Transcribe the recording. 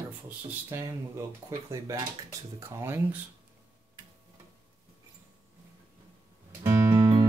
Careful sustain. We'll go quickly back to the callings.